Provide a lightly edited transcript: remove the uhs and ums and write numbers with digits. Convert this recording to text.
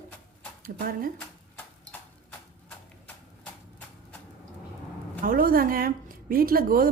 பாருங்கள், அவ்வளோதாங்க. வீட்டில் கோதுமை.